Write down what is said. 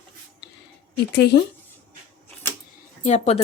इथेही या पद्धतीने.